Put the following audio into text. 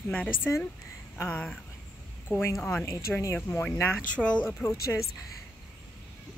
Medicine, going on a journey of more natural approaches.